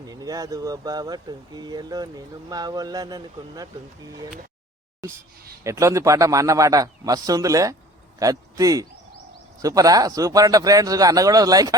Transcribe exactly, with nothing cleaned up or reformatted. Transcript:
నేను కాదు ఓ బావ టుంకియలో, నేను మా వాళ్ళననుకున్న టుంకియలో. ఎట్లా ఉంది పాట? మా అన్న పాట మస్తు ఉందిలే, కత్తి సూపరా, సూపర్ అంటే ఫ్రెండ్స్. అన్న కూడా లైక్.